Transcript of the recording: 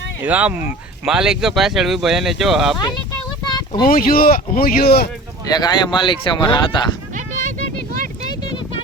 એ તો આમ માલિક તો પાછળ ઊભો, એને જો આપે. હું છું, હું છું. એક અહીંયા માલિક છે અમારા હતા.